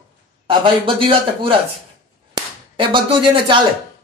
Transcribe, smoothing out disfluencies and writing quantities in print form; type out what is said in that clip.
આ ભાઈ બધી વાતે પૂરા છે, એ બધું જ એને ચાલે.